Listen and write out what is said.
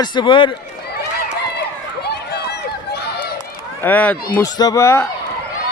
0. Evet, Mustafa.